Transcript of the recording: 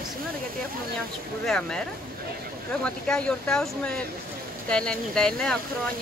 Σήμερα, γιατί έχουμε μια σπουδαία μέρα. Πραγματικά γιορτάζουμε τα 99 χρόνια.